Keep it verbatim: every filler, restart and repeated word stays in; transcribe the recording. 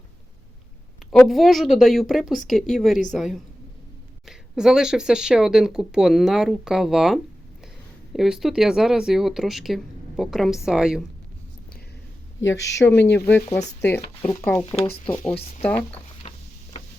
Обвожу, додаю припуски і вирізаю. Залишився ще один купон на рукава. І ось тут я зараз його трошки покрамсаю. Якщо мені викласти рукав просто ось так,